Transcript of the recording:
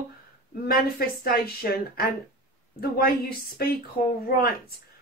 manifestation and the way you speak or write.